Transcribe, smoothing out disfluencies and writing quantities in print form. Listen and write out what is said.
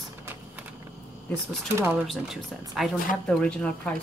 This was $2.02. I don't have the original price.